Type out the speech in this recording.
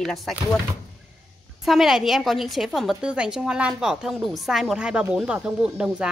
Là sạch luôn. Sang bên này thì em có những chế phẩm vật tư dành cho hoa lan vỏ thông đủ size 1, 2, 3, 4, vỏ thông vụn đồng giá.